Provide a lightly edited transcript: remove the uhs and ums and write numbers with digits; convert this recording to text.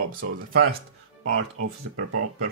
So the first part of the